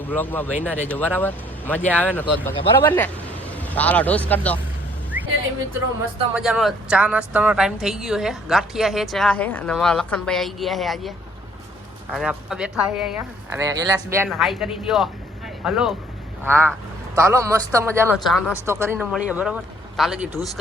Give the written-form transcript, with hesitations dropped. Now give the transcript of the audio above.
બ્લોગમાં બન્યા રહેજો, બરાબર? મજા આવે ને તો જ બકે, બરાબર ને? તો હાલો, ઢોસ કરી દો. મિત્રો, મસ્ત મજાનો ચા નાસ્તાનો ટાઈમ થઈ ગયો છે. ગાંઠિયા છે, ચા છે અને મારા લખનભાઈ આવી ગયા છે આજે અને આપા બેઠા છે અહીંયા. અને કૈલાસ બેન, હાઈ કરી દ્યો. હલો. હા, તો હાલો, મસ્ત મજાનો ચા નાસ્તો કરીને મળીએ, બરાબર? તાલગી ઢૂસ.